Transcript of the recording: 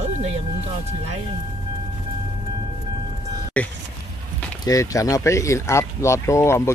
Ces tsam no peb end up los rau.